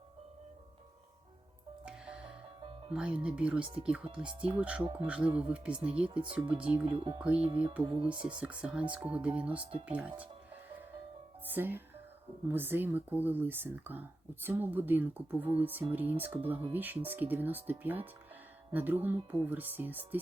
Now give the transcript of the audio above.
Маю набір ось таких от листівочок, можливо, ви впізнаєте цю будівлю у Києві по вулиці Саксаганського, 95. Це музей Миколи Лисенка. У цьому будинку по вулиці Маріїнсько-Благовіщенській, 95, на другому поверсі з